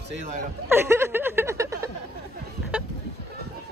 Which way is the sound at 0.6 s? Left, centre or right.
Centre.